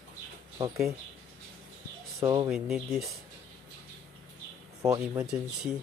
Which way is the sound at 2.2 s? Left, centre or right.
Centre.